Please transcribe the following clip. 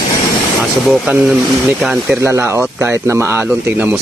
Subukan ni Kanter lalaot kahit na maalon, tignan mo.